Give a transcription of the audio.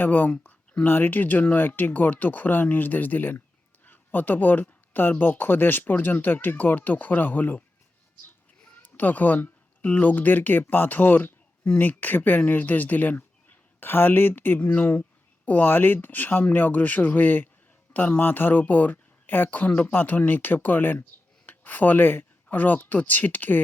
এবং নারীটির জন্য একটি গর্ত খোঁড়ার নির্দেশ দিলেন। অতঃপর তার বক্ষদেশ পর্যন্ত একটি গর্ত খোঁড়া হলো। তখন লোকদেরকে পাথর নিক্ষেপের নির্দেশ দিলেন। খালিদ ইবনু ওয়ালিদ সামনে অগ্রসর হয়ে তার মাথার উপর একখণ্ড পাথর নিক্ষেপ করলেন, ফলে রক্ত ছিটকে।